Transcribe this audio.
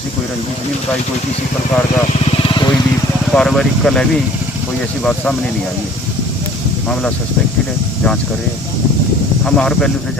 कोई रंजिश नहीं बताई, कोई किसी प्रकार का कोई भी पारिवारिक कलह भी कोई ऐसी बात सामने नहीं आई है। मामला सस्पेक्टेड है, जांच कर रहे हैं हम हर पहलू से।